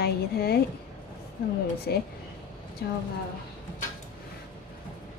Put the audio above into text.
Như thế. Xong rồi mình sẽ cho vào.